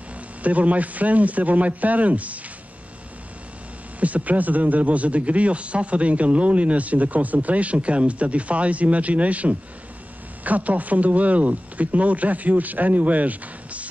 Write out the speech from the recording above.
They were my friends, they were my parents. Mr. President, there was a degree of suffering and loneliness in the concentration camps that defies imagination. Cut off from the world, with no refuge anywhere.